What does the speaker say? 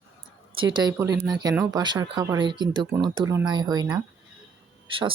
যেটাই বলেন না কেন, বাসার খাবারের কিন্তু কোনো তুলনাই হয় না।